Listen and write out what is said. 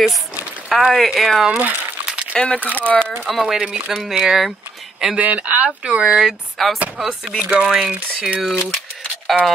I am in the car on my way to meet them there. And then afterwards, I'm supposed to be going to